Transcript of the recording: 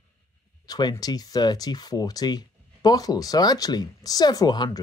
20, 30, 40 bottles. So actually several hundred.